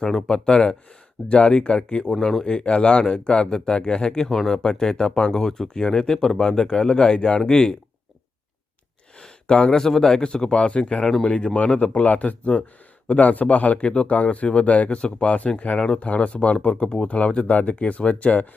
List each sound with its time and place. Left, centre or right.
0.0 s speech: centre
0.3 s speech: centre
2.1 s speech: centre
2.4 s speech: centre
4.3 s speech: centre
4.5 s speech: centre
9.1 s speech: centre